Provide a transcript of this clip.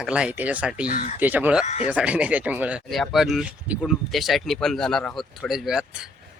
चांगला आहे त्याच्यासाठी, त्याच्यामुळं, त्याच्यासाठी नाही, त्याच्यामुळं. आणि आपण तिकडून त्या साईडनी पण जाणार आहोत थोड्याच वेळात.